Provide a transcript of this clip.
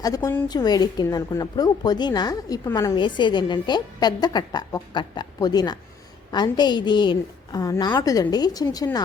అది కొంచెం వేడెక్కింది అనుకున్నప్పుడు పుదీనా, ఇప్పుడు మనం వేసేది ఏంటంటే పెద్ద కట్ట, ఒక కట్ట పుదీనా. అంటే ఇది నాటుదండి, చిన్న చిన్న.